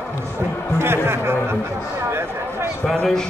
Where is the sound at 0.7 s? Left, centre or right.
Right.